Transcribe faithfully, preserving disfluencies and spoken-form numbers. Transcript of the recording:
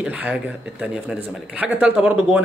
الحاجة الثانية في نادي الزمالك. الحاجة الثالثة برضو جوه.